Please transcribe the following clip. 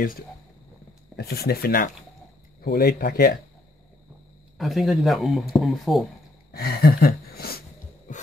It's just sniffing that Kool-Aid packet. I think I did that one before.